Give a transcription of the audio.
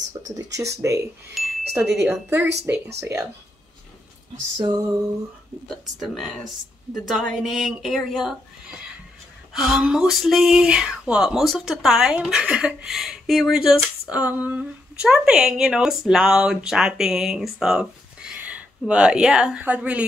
What to the Tuesday? Study on Thursday. So yeah. So that's the mess. The dining area. Mostly, well, most of the time, we were just chatting, you know, loud chatting stuff. But yeah, had really.